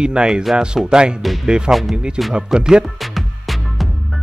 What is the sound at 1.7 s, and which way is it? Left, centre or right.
Speech, centre.